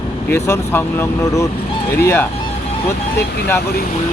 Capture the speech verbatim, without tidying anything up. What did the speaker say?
Station সংলগ্ন road area প্রত্যেকটি নাগরিক মূল্য।